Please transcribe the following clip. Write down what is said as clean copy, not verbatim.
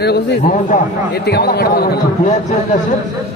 এর থেকে আমাদের মাঠে ভালো খেলা।